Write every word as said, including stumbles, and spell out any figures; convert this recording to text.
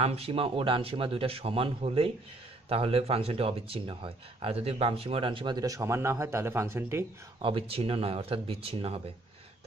বাম সীমা ও ডান সীমা দুইটা সমান হলেই তাহলে ফাংশনটি অবিচ্ছিন্ন হয়, আর যদি বাম সীমা ও ডান সীমা দুইটা সমান না হয় তাহলে ফাংশনটি অবিচ্ছিন্ন নয়, অর্থাৎ বিচ্ছিন্ন হবে।